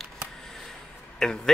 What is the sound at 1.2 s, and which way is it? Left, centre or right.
Speech, centre.